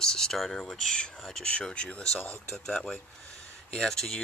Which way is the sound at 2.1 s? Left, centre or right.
Left.